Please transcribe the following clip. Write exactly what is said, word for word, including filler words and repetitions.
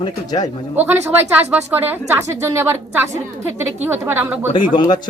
ওখানে কেউ যায় মাঝে মধ্যে? ওখানে সবাই চাষবাস করে, চাষের জন্য আবার চাষের ক্ষেত্রে কি হতে পারে আমরা বলতে পারবো। ওটা কি গঙ্গার?